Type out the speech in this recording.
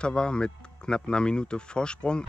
War mit knapp einer Minute Vorsprung.